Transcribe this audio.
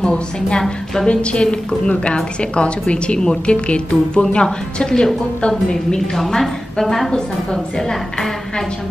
Màu xanh nhạt và bên trên ngực áo thì sẽ có cho quý chị một thiết kế túi vuông nhỏ, chất liệu cốt tông mềm mịn thoáng mát và mã của sản phẩm sẽ là A200.